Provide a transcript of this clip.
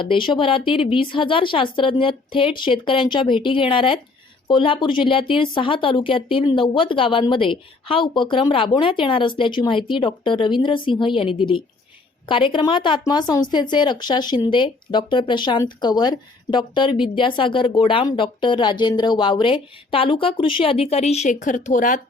देशभरातील 20,000 शास्त्रज्ञ थेट शेतकऱ्यांच्या भेटी घेणार आहेत. कोल्हापूर जिल्ह्यातील सहा तालुक्यातील 90 गावांमध्ये हा उपक्रम राबवण्यात येणार असल्याची माहिती डॉक्टर रवींद्र सिंह यांनी दिली. कार्यक्रमात आत्मा संस्थेचे रक्षा Shinde, doctor Prashant cover, doctor Vidyasagar Godam, doctor Rajendra Waware, तालुका कृषी अधिकारी शेखर थोरात.